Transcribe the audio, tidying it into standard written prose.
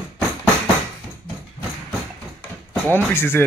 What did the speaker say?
କମ୍ ପିସିছে।